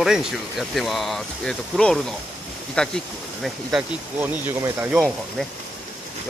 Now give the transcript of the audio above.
練習やってます。クロールの板キックですね。板キックを 25m4 本ね。